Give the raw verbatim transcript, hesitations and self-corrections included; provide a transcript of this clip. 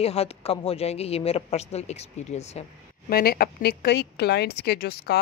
हद कम हो जाएंगे। ये मेरा पर्सनल एक्सपीरियंस है। मैंने अपने कई क्लाइंट्स के जो स्कार।